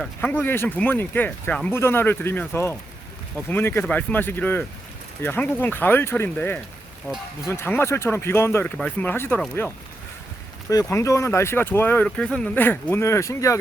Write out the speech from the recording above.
한국에 계신 부모님께 제가 안부 전화를 드리면서 부모님께서 말씀하시기를 한국은 가을철인데 무슨 장마철처럼 비가 온다 이렇게 말씀을 하시더라고요. 광저우는 날씨가 좋아요 이렇게 했었는데 오늘 신기하게.